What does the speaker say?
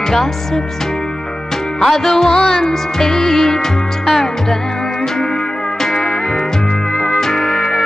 Gossips are the ones he turned down.